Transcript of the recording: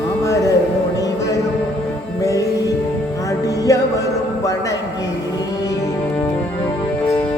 அமரர் முனிவரும் மெய் அடியவரும் வணங்கி.